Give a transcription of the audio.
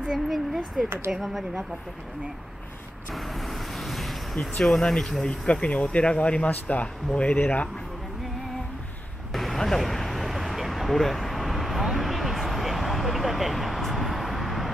前面に出してるとか今までなかったけどね。イチョウ並木の一角にお寺がありました。萌え寺。なんだこれ。これ。ここに書いてあるじゃん。